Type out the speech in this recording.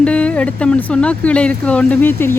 எடுத்தோம்னு சொன்னால் கீழே இருக்கிற ஒன்றுமே தெரியாது.